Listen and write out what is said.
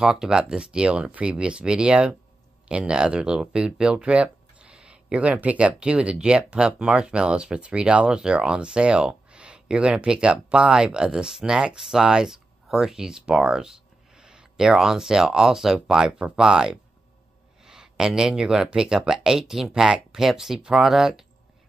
Talked about this deal in a previous video in the other little food field trip. You're going to pick up 2 of the Jetpuff marshmallows for $3. They're on sale. You're going to pick up 5 of the snack size Hershey's bars. They're on sale also 5 for $5. And then you're going to pick up an 18-pack Pepsi product.